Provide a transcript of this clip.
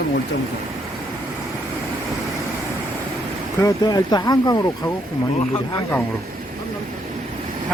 월정사. 그래도 일단 한강으로 가겠구만, 이 물이 한강으로. 한강.